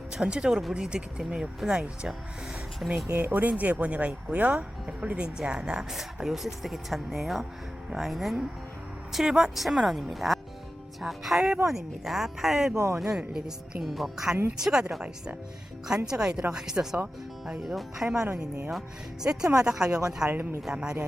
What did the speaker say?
전체적으로 물이 들기 때문에 예쁜 아이죠. 그다음에 이게 오렌지 에보니가 있고요. 폴리렌지아나. 요 세트도 괜찮네요. 이 아이는 7번 7만원입니다. 자, 8번입니다. 8번은 레디스핑거 간츠가 들어가 있어요. 간츠가 들어가 있어서 아이도 8만원이네요. 세트마다 가격은 다릅니다. 마리아.